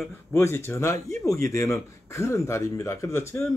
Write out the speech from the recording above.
무엇이 전화위복이 되는 그런 달입니다. 그래서 처음.